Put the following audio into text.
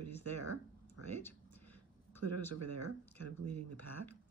He's there, right? Pluto's over there, kind of leading the pack.